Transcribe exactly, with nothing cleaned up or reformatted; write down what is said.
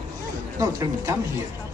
No, tell me, come here.